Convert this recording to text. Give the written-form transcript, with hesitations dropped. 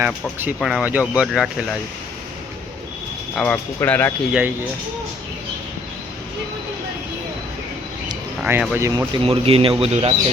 પક્ષી પણ આવા જો બર્ડ રાખેલા છે, આવા કુકડા રાખી જાય છે. અહીંયા પછી મોટી મુરગી ને એવું બધું રાખેલું.